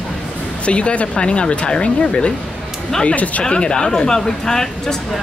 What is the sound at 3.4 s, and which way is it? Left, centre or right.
Speech, left.